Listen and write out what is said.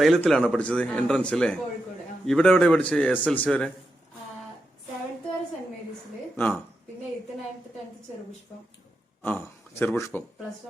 സൈലത്തിലാണോ പഠിച്ചത് എൻട്രൻസ് അല്ലേ? കോഴിക്കോട്. ഇവിടെ എവിടെ പഠിച്ചത് SLC വരെ? 7th വരെ സെന്റ് മേരീസില്. പിന്നെ 8th 9th 10th Cherupushpam. Cherupushpam. Plus.